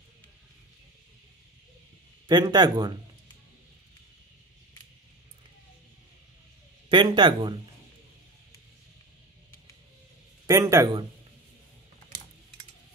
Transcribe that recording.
Pentagon, pentagon, pentagon.